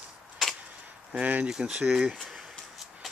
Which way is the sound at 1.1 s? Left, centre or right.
Right.